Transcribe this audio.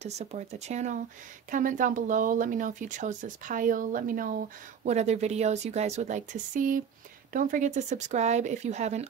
To support the channel. Comment down below. Let me know if you chose this pile. Let me know what other videos you guys would like to see. Don't forget to subscribe if you haven't.